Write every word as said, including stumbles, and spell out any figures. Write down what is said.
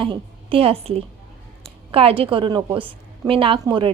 नाही. ती हसली. काळजी करू नकोस. मी नाक मुरडले.